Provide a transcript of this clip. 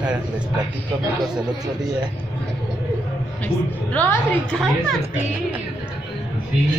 Les platico, amigos, el otro día. Rodri, cálmate. Sí.